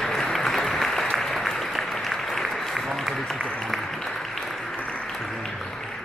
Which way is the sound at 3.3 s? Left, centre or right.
Centre.